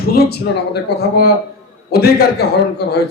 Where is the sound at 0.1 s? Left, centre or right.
Left.